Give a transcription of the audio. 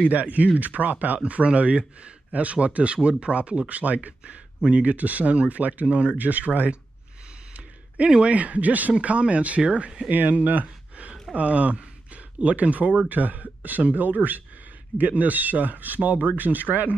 See that huge prop out in front of you? That's what this wood prop looks like when you get the sun reflecting on it just right. Anyway, just some comments here, and looking forward to some builders getting this small Briggs & Stratton.